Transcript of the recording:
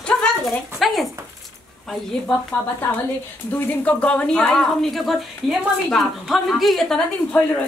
चल भाग रे। नहीं आइए बप्पा बतावले 2 दिन को गवनी आई हमनी के घर। ये मम्मी जी, हम के इतना दिन भइल रहे।